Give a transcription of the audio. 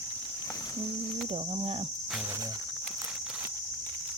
อุ้ยดอกงาม นี่ก็เนี่ย